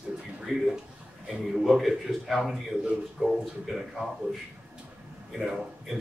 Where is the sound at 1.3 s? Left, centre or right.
Centre.